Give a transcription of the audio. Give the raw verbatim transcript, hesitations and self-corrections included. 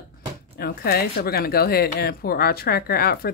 Okay, so we're gonna go ahead and pour our tracker out for